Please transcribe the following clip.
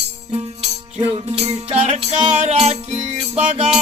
शेवटी सरकाराची बघा.